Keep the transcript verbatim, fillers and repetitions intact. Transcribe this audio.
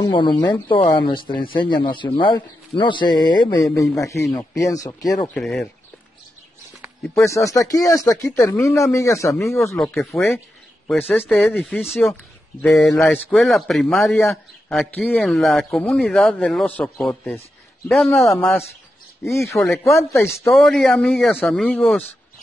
Un monumento a nuestra enseña nacional, no sé, me, me imagino, pienso, quiero creer. Y pues hasta aquí, hasta aquí termina, amigas, amigos, lo que fue pues este edificio de la escuela primaria aquí en la comunidad de Los Ocotes. Vean nada más, híjole, cuánta historia, amigas, amigos.